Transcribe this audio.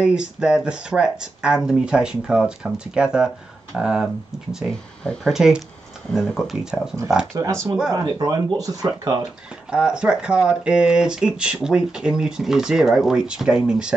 They're the threat and the mutation cards come together. You can see, very pretty. And then they've got details on the back. So as someone that ran it, Brian, what's a threat card? Threat card is each week in Mutant Year Zero, or each gaming session.